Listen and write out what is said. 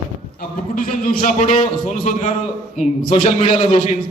ఆ book design చూసినప్పుడు సోను సూద్ గారు సోషల్ మీడియాలో చూసి.